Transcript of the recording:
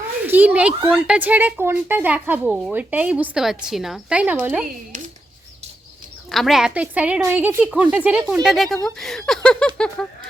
কি নেই, কোনটা ছেড়ে কোনটা দেখাবো ওইটাই বুঝতে পারছি না, তাই না বলো? আমরা এত এক্সাইটেড হয়ে গেছি, কোনটা ছেড়ে কোনটা দেখাবো।